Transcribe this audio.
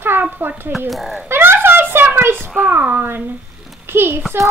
Teleport to you. And also I set my spawn key, so.